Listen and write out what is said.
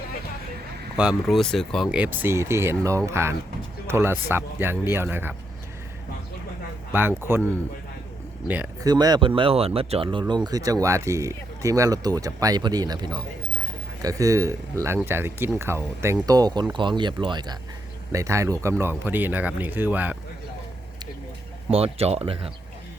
ความรู้สึกของ FC ที่เห็นน้องผ่านโทรศัพท์อย่างเดียวนะครับ บางคนเนี่ยคือมาเพิ่นมาหอดมาจอดรถลงคือจังหวะที่ทีมงานรถตู้จะไปพอดีนะพี่น้อง ก็คือหลังจากที่กินข้าวแต่งโต้ขนของเรียบร้อยก็ได้ถ่ายรูปกับน้องพอดีนะครับ นี่คือว่า หมอเจาะนะครับ